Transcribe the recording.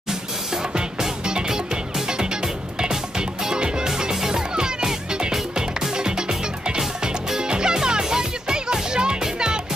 Come on, boy, you say you're gonna show me something.